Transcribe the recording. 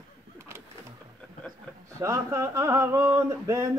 שחר אהרון בן.